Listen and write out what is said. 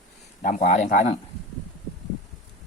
ดำขวาแดงซ้ายมั่ง